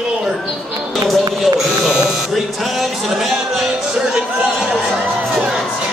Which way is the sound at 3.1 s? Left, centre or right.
Centre.